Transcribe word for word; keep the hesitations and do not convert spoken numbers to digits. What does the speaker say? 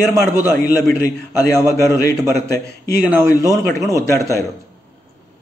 ಮಾಡ್ಬೋದಾ? ಇಲ್ಲ ಬಿಡ್ರಿ, ಅದು ಯಾವಾಗಾರು ರೇಟ್ ಬರುತ್ತೆ. ಈಗ ನಾವು ಇಲ್ಲಿ ಲೋನ್ ಕಟ್ಕೊಂಡು ಒದ್ದಾಡ್ತಾ ಇರೋದು.